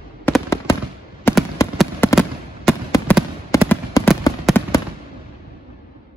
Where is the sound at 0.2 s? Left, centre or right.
Centre.